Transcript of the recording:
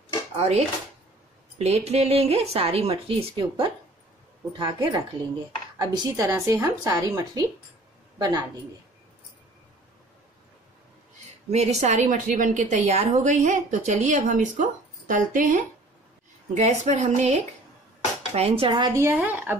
और एक प्लेट ले लेंगे, सारी मठरी इसके ऊपर उठा के रख लेंगे। अब इसी तरह से हम सारी मठरी बना लेंगे। मेरी सारी मठरी बनके तैयार हो गई है। तो चलिए अब हम इसको तलते हैं। गैस पर हमने एक पैन चढ़ा दिया है। अब